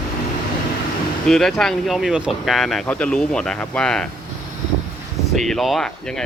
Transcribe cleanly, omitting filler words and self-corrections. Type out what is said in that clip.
คือถ้าช่างที่เขามีประสบการณ์อ่ะเขาจะรู้หมดนะครับว่า สี่ล้ออ่ะยังไง